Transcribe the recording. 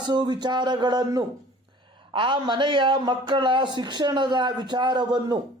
ವಿಚಾರಗಳನ್ನು, ಆ ಮನೆಯ ಮಕ್ಕಳ ಶಿಕ್ಷಣದ ವಿಚಾರವನ್ನು.